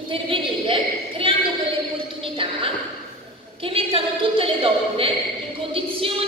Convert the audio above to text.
Intervenire creando quelle opportunità che mettano tutte le donne in condizioni.